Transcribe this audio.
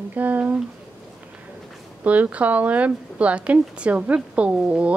Go. Blue collar, black and silver boy.